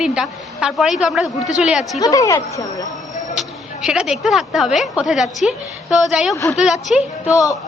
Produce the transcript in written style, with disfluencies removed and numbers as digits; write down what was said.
দিনটা, তারপরেই তো আমরা ঘুরতে চলে যাচ্ছি। তো কোথায় যাচ্ছি আমরা সেটা দেখতে থাকতে হবে কোথায় যাচ্ছি। তো যাই হোক, ঘুরতে যাচ্ছি। তো।